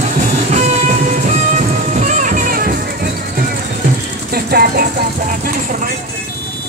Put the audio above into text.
Stop.